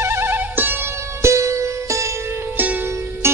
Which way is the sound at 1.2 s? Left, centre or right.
Right.